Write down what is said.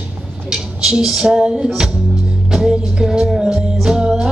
She says, pretty girl is all.